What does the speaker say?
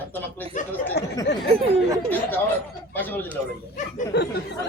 ಅಂತ ಮಕ್ಕಳಿಗೆ ಕಲಿಸ್ತಾ ಇದ್ರು. ಎಂತ ಅವಳ ಭಾಷೆ ಬರುದಿಲ್ಲ ಅವಳಿಗೆ.